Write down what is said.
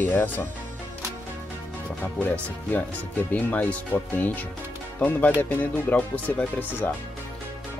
Essa, ó. Trocar por essa aqui, ó. Essa aqui é bem mais potente. Então não vai depender do grau que você vai precisar.